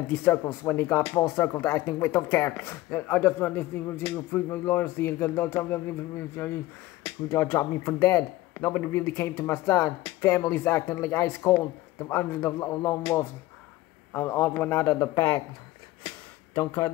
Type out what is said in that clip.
Empty circles when they got full circles, acting with no care. I just want to prove my loyalty because no time who dropped me for dead. Nobody really came to my side. Families acting like ice cold. The under the lone wolves. I'm odd one out of the pack. Don't cut.